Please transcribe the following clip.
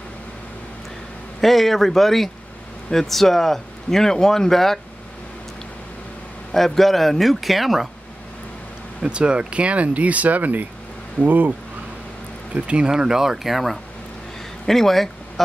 Hey everybody, it's Unit 1 back. I've got a new camera. It's a Canon D70. Woo, $1,500 camera. Anyway,